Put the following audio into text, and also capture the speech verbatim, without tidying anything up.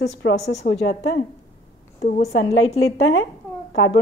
Process हो जाता है तो वो सनलाइट लेता है, कार्बन।